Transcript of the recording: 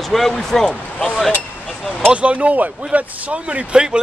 Where are we from? Oslo. Oslo, Norway. We've had so many people.